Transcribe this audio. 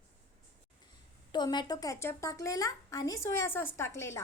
Tomato ketchup टाकलेला आणि soya sauce टाकलेला.